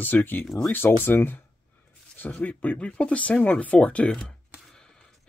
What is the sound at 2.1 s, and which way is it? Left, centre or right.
Speech, left.